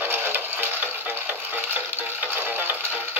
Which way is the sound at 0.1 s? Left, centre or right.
Right.